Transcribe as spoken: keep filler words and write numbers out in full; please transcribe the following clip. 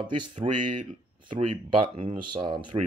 These three, three buttons, um, three